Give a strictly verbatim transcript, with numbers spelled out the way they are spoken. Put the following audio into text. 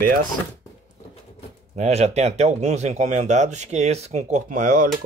Peça, né? Já tem até alguns encomendados, que é esse com corpo maior. Olha.